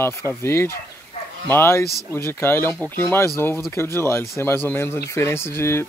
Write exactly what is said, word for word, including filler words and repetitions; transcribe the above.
A ficar verde. Mas o de cá ele é um pouquinho mais novo do que o de lá. Eles têm mais ou menos uma diferença de